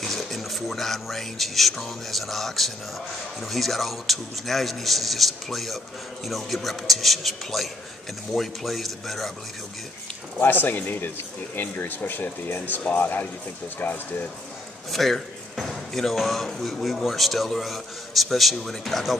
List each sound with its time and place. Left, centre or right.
0.0 s a man's voice: centre
10.4 s speech: left
14.9 s a man's voice: centre